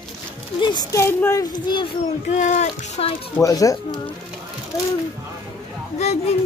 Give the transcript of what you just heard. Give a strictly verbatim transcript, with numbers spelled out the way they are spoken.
This game over the other one, because I like fighting. What is it? Um, the